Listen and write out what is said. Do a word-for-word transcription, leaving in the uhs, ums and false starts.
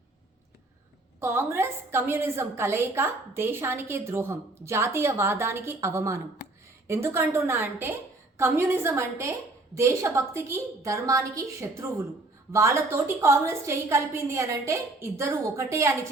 Congress communism కలయిక దేశానికే ద్రోహం, జాతీయవాదానికి అవమానం. ఎందుకంటున్నా అంటే, కమ్యూనిజం అంటే దేశభక్తికి ధర్మానికి శత్రువులు. వాళ్ళతోటి కాంగ్రెస్ చేయి కలిపింది అని అంటే ఇద్దరు ఒకటే అని.